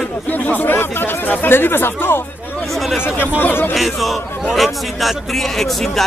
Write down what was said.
Ότι θα στραφούν. Δεν είπες αυτό. Μισό λεπτό. Εδώ 63, 60.